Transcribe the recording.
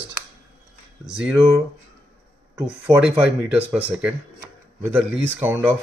0 to 45 meters per second with a least count of